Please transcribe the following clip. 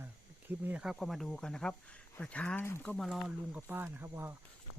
คลิปนี้นะครับก็มาดูกันนะครับตาชาญก็มารอลุงกับป้านะครับ ว่า